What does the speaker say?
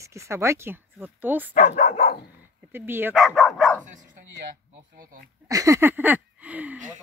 Собаки, вот толстый, это Бек. Если что, не я, толстый вот он. Вот.